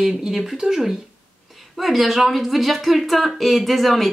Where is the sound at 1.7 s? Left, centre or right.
Centre.